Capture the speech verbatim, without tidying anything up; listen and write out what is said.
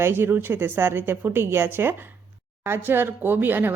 રાઈ જીરું છે તે સારી રીતે ફૂટી ગયા છે. ગાજર, કોબી અને